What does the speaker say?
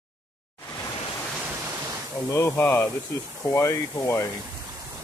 Aloha, this is Kauai, Hawaii.